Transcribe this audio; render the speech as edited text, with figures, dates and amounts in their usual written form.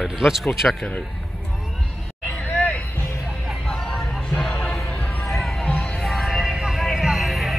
Let's go check it out.